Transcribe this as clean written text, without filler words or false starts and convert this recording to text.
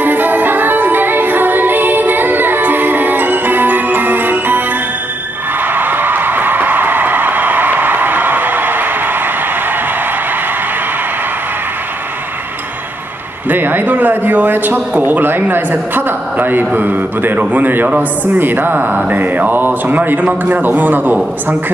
날 홀리는 말. 네, 아이돌 라디오의 첫 곡 라임라이트의 타다 라이브 무대로 문을 열었습니다. 네, 정말 이름만큼이나 너무나도 상큼.